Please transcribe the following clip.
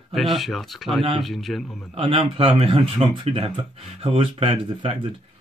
Best shots, clay pigeon gentleman. I know I'm playing my own trumpet now, but I was proud of the fact that.